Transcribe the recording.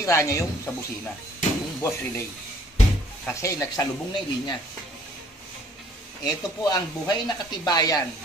Niya yung sa busina, yung Bosch relay. Kasi nagsalubong na yung linya. Ito po ang buhay na katibayan.